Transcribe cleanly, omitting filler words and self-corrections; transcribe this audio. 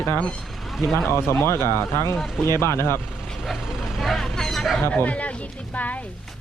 น้ำทีมงานอสมกับทั้งผู้ใหญ่บ้านนะครับ ครับผม ไปแล้ว20ใบ